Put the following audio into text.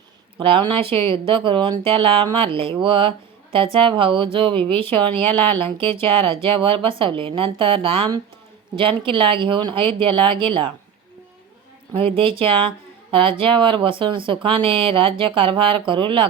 रावणाशी युद्ध करून त्याला मारले व त्याचा भाऊ जो बिभीषण याला लंकेच्या राज्यावर बसवले. नंतर राम जानकीला घेऊन अयोध्येला गेला. अयोध्येच्या राज्यावर बसून सुखाने राज्यकारभार करू लागला.